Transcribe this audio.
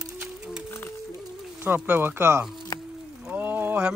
Tawˇ pleh wa kaˇ. Oˇ, heh.